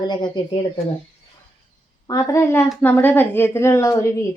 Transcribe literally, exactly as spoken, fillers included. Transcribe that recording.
അതിലൊക്കെ കെട്ടിയെടുത്തത്. മാത്രമല്ല, നമ്മുടെ പരിചയത്തിലുള്ള ഒരു വീട്ടിൽ.